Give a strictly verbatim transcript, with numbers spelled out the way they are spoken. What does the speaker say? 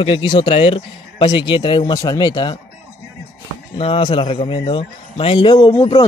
Que quiso traer, parece que quiere traer un mazo al meta. No se los recomiendo. Más luego muy pronto.